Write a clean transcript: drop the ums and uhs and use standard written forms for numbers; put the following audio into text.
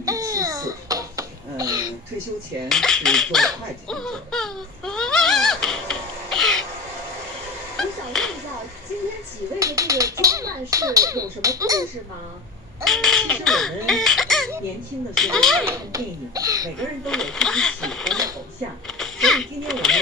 74，退休前是做会计工作的。我想问一下，今天几位的这个装扮是有什么故事吗？其实我们年轻的时候爱看电影，每个人都有自己喜欢的偶像，所以今天我们。